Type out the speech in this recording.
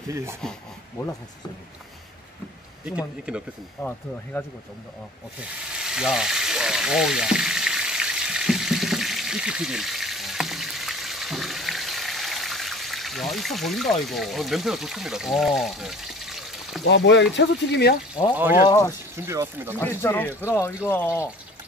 몰라서 했었어요. 이렇게 넣겠습니다. 더 해가지고 좀 더, 오케이. 야, 어우, 야. 이끼 튀김. 야, 있어 보인다, 이거. 냄새가 좋습니다. 네. 와, 뭐야, 이게 채소 튀김이야? 어? 아, 예. 준비해 왔습니다. 아, 진짜로? 그럼, 이거.